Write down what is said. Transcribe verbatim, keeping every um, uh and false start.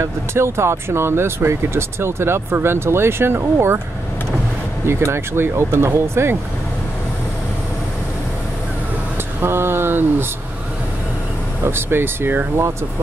Have the tilt option on this where you could just tilt it up for ventilation, or you can actually open the whole thing. Tons of space here, lots of